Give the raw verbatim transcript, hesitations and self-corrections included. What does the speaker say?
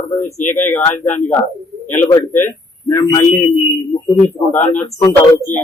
ఆంధ్రప్రదేశ్ ఏకైక రాజధానిగా నిలబడితే మేము మళ్ళీ మీ ముక్కు తీర్చుకుంటా నడుచుకుంటా వచ్చి.